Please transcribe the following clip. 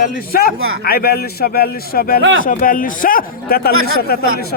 4200, I 4200, 4200, 4200, 4200, 4300, 4300।